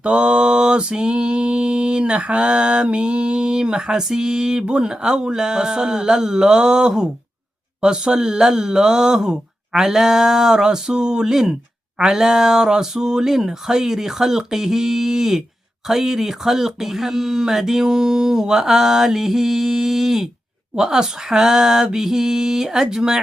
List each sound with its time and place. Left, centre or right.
0.0 s mantra: right
7.8 s speech: centre